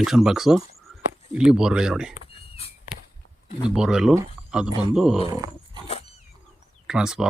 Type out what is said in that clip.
Junction box. ಇಲ್ಲಿ borewell ಇದೆ ನೋಡಿ. ಇದು ಬೋರ್ವೆಲ್ಲು, ಅದು ಬಂದು ಟ್ರಾನ್ಸ್ಫಾರ್ಮರ್.